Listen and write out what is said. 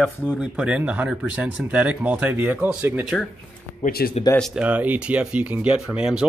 Fluid we put in, the 100% synthetic multi-vehicle signature, which is the best ATF you can get from Amsoil.